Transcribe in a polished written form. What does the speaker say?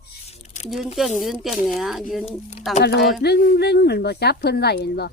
ยืนเต้นยืนเต้นเนี่ยยืนตั้ง กระโดดลึงลึงเหมือนบ่จับเพิ่นไว้เห็นบ่